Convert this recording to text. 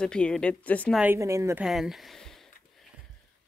Disappeared. It's not even in the pen.